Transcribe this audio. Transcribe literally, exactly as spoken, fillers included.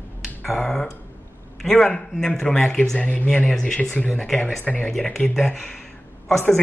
Uh, nyilván nem tudom elképzelni, hogy milyen érzés egy szülőnek elveszteni a gyerekét, de azt az